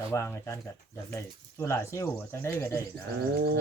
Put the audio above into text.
ว่างอาจารย์ก็อยากได้โซลาร์เซลล์จังได๋ก็ได้นะ โอ้